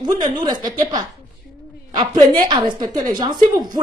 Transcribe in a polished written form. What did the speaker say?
Vous ne nous respectez pas. Apprenez à respecter les gens. Si vous voulez.